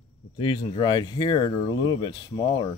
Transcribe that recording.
But these ones right here, they're a little bit smaller.